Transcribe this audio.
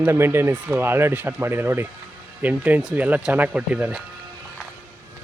Maintenance already start ಮಾಡಿದ್ದಾರೆ ನೋಡಿ. Entrance ಎಲ್ಲ ಚೆನ್ನಾಗಿ ಕೊಟ್ಟಿದ್ದಾರೆ.